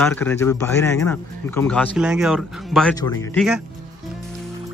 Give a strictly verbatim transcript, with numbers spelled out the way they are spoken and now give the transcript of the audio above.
कर रहे हैं, जब ये बाहर आएंगे ना इनको हम घास खिलाएंगे और बाहर छोड़ेंगे, ठीक है।